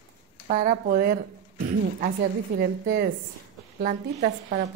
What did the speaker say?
Para poder hacer diferentes plantitas, para